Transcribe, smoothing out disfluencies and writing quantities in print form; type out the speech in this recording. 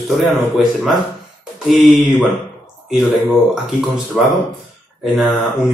Historia, no puede ser más. Y bueno, y lo tengo aquí conservado en un